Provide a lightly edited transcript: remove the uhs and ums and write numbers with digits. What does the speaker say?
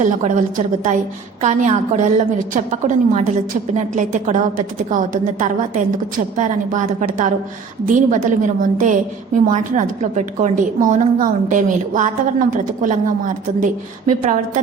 గొడవలు జరుగుతాయి. కానీ ఆ గొడవల్లో మీరు చెప్పకూడని మాటలు చెప్పినట్లయితే గొడవ పెద్దదిగా అవుతుంది. తర్వాత ఎందుకు చెప్పారని బాధపడతారు. దీని బదులు మీరు ముందే మీ మాటను అదుపులో పెట్టుకోండి. మౌనంగా ఉంటే మేలు. వాతావరణం ప్రతికూలంగా మారుతుంది. మీ ప్రవర్తన.